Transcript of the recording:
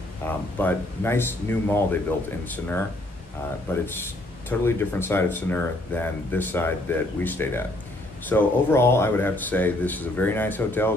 But nice new mall they built in Sanur, but it's totally different side of Sanur than this side that we stayed at. So overall, I would have to say this is a very nice hotel.